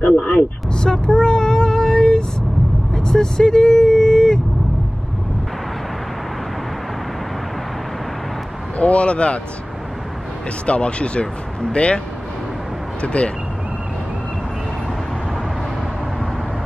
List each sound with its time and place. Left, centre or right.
0.0 s vehicle: left
0.7 s vehicle: left
2.9 s speech: centre
8.7 s speech: left
10.7 s speech: left
13.0 s speech: left